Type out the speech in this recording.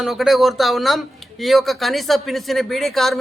ఒకటే కోరుతా ఉన్నాం, ఈ యొక్క కనీస పెన్షన్ బీడీ కార్మిక.